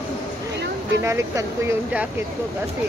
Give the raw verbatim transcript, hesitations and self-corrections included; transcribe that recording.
Binaliktad ko yung jacket ko kasi.